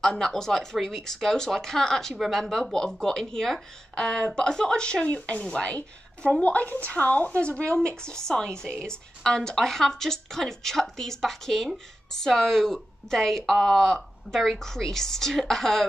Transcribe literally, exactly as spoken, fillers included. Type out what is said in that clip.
And that was like three weeks ago, so I can't actually remember what I've got in here. Uh, but I thought I'd show you anyway. From what I can tell, there's a real mix of sizes, and I have just kind of chucked these back in, so they are very creased. Um,